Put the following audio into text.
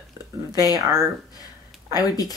They are, I would be